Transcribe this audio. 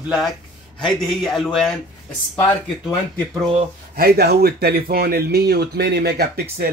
Black. هيدي هي ألوان Spark 20 Pro. هيدا هو التليفون ال 108 ميجا بكسل.